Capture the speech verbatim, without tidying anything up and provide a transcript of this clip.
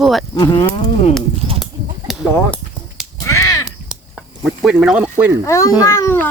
วด อือหือ ดอก มันกวินไม่น้อยมันกวิน เออนั่ง